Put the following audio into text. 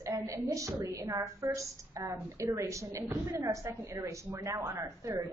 And initially, in our first iteration, and even in our second iteration, we're now on our third.